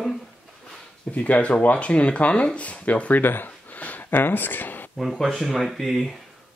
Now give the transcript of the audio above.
If you guys are watching in the comments, feel free to ask. One question might be,